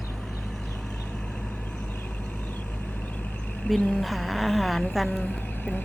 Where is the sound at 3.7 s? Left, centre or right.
Left.